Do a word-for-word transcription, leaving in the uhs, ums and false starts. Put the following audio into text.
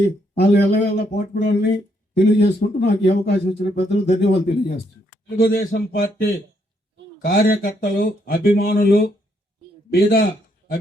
వాళ్ళు ఎల్లవేళ పాటుపడాలని తెలియజేసుకుంటూ నాకు ఈ అవకాశం ఇచ్చిన పెద్దలు ధన్యవాదాలు తెలియజేస్తున్నాను. తెలుగుదేశం పార్టీ కార్యకర్తలు, అభిమానులు, బీద.